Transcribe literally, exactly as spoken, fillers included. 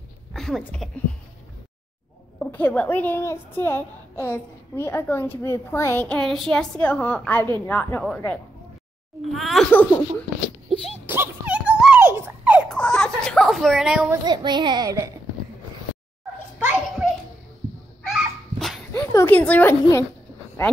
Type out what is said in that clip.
One second. Okay, what we're doing is today is we are going to be playing, and if she has to go home, I do not know what we're going to. Ow! She kicks me in the legs! I collapsed over and I almost hit my head. He's biting me! Ah! Oh, Kinsley, run, run. Run.